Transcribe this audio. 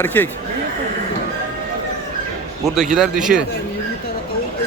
Erkek. Buradakiler dişi.